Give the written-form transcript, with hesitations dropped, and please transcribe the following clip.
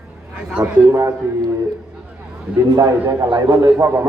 ครับ ถึงว่าสิดินได้แต่ก็ไหลมาเลยพอประมาณ